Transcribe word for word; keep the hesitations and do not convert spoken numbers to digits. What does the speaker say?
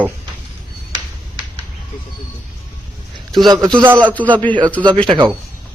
চুচা চুচা চুচা চুচা পিসটা খাও।